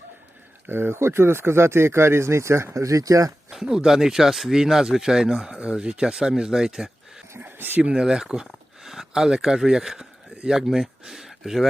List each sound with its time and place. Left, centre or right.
0.7 s speech: right
3.5 s speech: centre
7.3 s speech: right
7.8 s speech: right; by 11.6 s centre